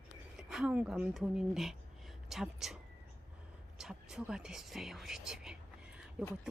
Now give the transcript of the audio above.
화원 가면 돈인데 잡초가 됐어요, 우리 집에. 요것도.